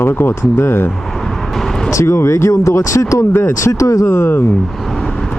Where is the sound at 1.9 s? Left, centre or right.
Left.